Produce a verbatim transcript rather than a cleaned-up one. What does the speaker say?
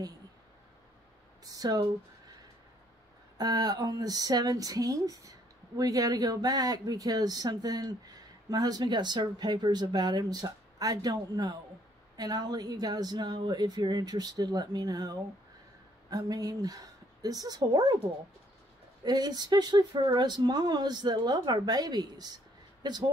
So, uh, on the seventeenth, we gotta go back because something, my husband got served papers about him, so I don't know. And I'll let you guys know if you're interested, let me know. I mean, this is horrible. Especially for us mamas that love our babies. It's horrible.